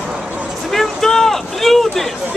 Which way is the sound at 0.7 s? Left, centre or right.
Centre.